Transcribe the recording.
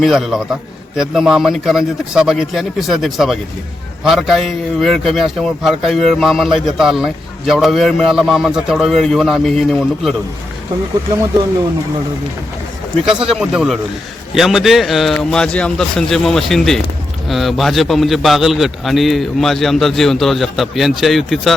झालेला होता. त्यातनं मामांनी करंजीत एक सभा घेतली आणि पिसऱ्यात एक सभा घेतली. फार काही वेळ कमी असल्यामुळे फार काही वेळ मामांनाही देता आला नाही. जेवढा वेळ मिळाला मामांचा तेवढा वेळ घेऊन आम्ही ही निवडणूक लढवली. तुम्ही कुठल्या मुद्द्यावर निवडणूक लढवली? विकासाच्या मुद्द्यावर लढवली. यामध्ये माजी आमदार संजय मामा शिंदे, भाजपा म्हणजे बागलगट आणि माजी आमदार जयवंतराव जगताप यांच्या युतीचा.